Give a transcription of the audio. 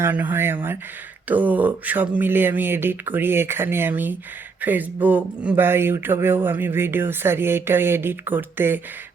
হয় আমার। তো সব মিলিয়ে আমি এডিট করি। এখানে আমি ফেসবুক বা ইউটিউবেও আমি ভিডিও ছাড়ি, এটা এডিট করতে।